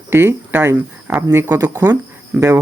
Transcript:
Tea time, আপনি কতক্ষণ ব্যবহার।